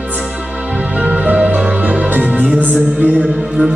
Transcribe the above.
Ты незаметно.